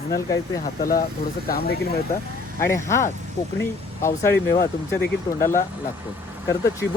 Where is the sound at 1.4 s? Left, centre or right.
Left.